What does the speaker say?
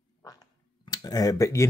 But you